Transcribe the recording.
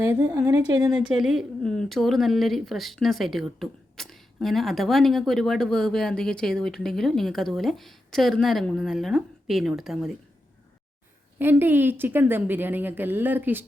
അതായത് അങ്ങനെ ചെയ്യുന്നതെന്ന് വെച്ചാൽ ചോറ് നല്ലൊരു ഫ്രഷ്നെസ് ആയിട്ട് കിട്ടും. അങ്ങനെ അഥവാ നിങ്ങൾക്ക് ഒരുപാട് വേവ് എന്തെങ്കിലും ചെയ്ത് പോയിട്ടുണ്ടെങ്കിലും നിങ്ങൾക്കതുപോലെ ചെറുനാരങ്ങ ഒന്ന് നല്ലോണം പിഴിഞ്ഞ് കൊടുത്താൽ മതി. എന്റെ ഈ ചിക്കൻ ദം ബിരിയാണി നിങ്ങൾക്ക് എല്ലാവർക്കും.